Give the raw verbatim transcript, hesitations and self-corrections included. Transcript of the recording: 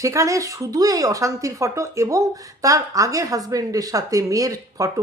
সেখানে শুধু এই অশান্তির ফটো এবং তার আগের হাজব্যান্ডের সাথে মেয়ের ফটো।